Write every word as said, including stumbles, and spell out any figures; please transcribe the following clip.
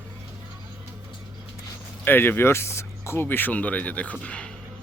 এই যে ভিউয়ার্স, খুবই সুন্দর, এই যে দেখুন।